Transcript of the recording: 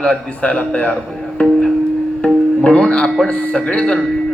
दिसायला तयार होईल. म्हणून आपण सगळेजण.